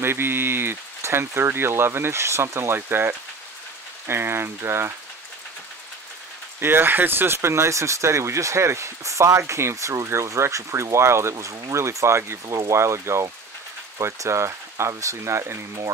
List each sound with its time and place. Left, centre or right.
0.0 s speech: right
6.6 s speech: right
9.4 s speech: right
12.4 s speech: right